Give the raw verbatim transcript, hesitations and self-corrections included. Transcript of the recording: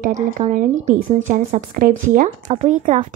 ആയിട്ടുള്ള കാണുകയാണെങ്കിൽ പ്ലീസ് ഒന്ന് ചാനൽ സബ്സ്ക്രൈബ് ചെയ്യുക. അപ്പോൾ ഈ ക്രാഫ്റ്റ്.